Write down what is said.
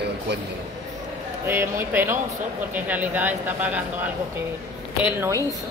Cuéntenos. Muy penoso, porque en realidad está pagando algo que él no hizo.